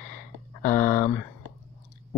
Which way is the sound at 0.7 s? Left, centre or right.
Centre.